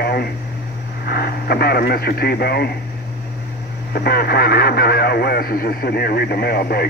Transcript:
About it, Mr. T-Bone. The boy for the hillbilly out west is just sitting here reading the mail break.